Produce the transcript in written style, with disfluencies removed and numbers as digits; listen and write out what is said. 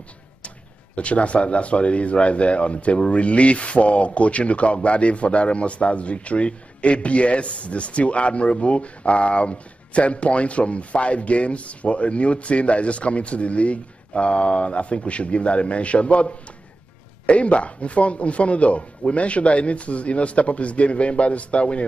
So Chinasa, that's what it is right there on the table. Relief for Coach Nduka Ugbade for that Remo Stars victory. ABS, the still admirable. 10 points from 5 games for a new team that is just coming to the league. I think we should give that a mention. But Enyimba, Mfonu though, we mentioned that he needs to step up his game if Enyimba doesn't start winning.